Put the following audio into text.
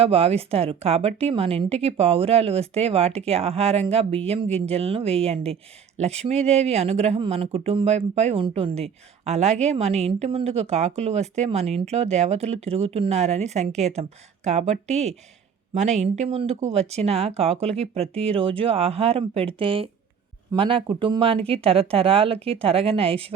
భావిస్తారు. కాబట్టి మన ఇంటికి పావురాలు వస్తే వాటికి ఆహారంగా బియ్యం గింజలను వేయండి. లక్ష్మీదేవి అనుగ్రహం మన కుటుంబంపై ఉంటుంది. అలాగే మన ఇంటి ముందుకు కాకులు వస్తే మన ఇంట్లో దేవతలు తిరుగుతున్నారని సంకేతం. కాబట్టి మన ఇంటి ముందుకు వచ్చిన కాకులకి ప్రతిరోజు ఆహారం పెడితే మన కుటుంబానికి తరతరాలకి తరగని ఐశ్వర్యం.